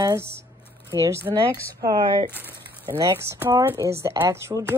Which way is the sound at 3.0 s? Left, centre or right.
Centre.